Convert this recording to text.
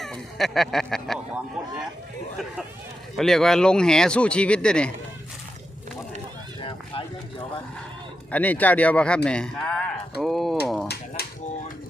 เขาเรียกว่าลงแหสู้ชีวิตด้วยนี่ อันนี้เจ้าเดียวป่ะครับเนี่ย โอ้ แต่ละคน